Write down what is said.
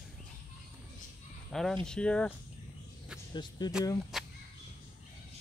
Around here, the stadium.